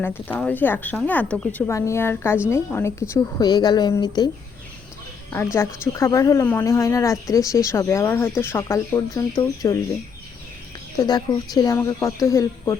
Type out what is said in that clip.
তো আমি বলছি একসঙ্গে এত কিছু বানিয়ে আর কাজ নেই, অনেক কিছু হয়ে গেল এমনিতেই। আর যা কিছু খাবার হলো মনে হয় না রাত্রে শেষ হবে, আবার হয়তো সকাল পর্যন্তও চলবে। তো দেখো ছেলে আমাকে কত হেল্প করছে।